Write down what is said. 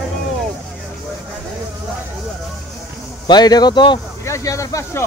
ভাই এটা কত? 82,500।